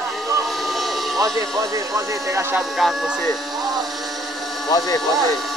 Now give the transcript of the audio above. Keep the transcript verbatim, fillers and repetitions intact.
Pode ir, pode ir, pode ir, pegar a chave do carro com você. Pode ir, pode ir.